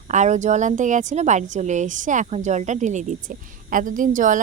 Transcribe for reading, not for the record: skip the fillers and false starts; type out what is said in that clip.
আর ও জল আনতে গেছিলো, বাড়ি চলে এসছে, এখন জলটা ঢেলে দিচ্ছে। এতদিন জল